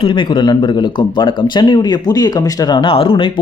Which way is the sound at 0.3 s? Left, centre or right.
Left.